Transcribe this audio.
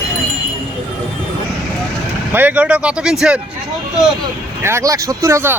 ভাই, এই গরুটা কত কিনছেন? 1,70,000।